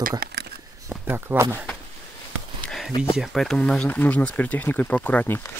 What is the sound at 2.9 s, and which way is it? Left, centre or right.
Speech, centre.